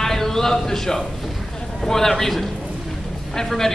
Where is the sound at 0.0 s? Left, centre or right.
Centre.